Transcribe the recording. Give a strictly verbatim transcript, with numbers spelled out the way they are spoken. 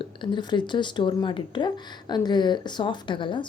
ಅಂದರೆ ಫ್ರಿಜ್ಜಲ್ಲಿ ಸ್ಟೋರ್ ಮಾಡಿಟ್ಟರೆ ಅಂದರೆ ಸಾಫ್ಟ್ ಆಗಲ್ಲ.